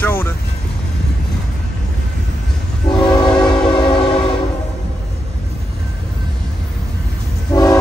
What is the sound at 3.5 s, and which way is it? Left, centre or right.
Train, centre.